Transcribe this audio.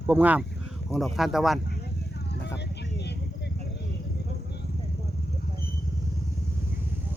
ความงามของดอกทานตะวัน นะครับ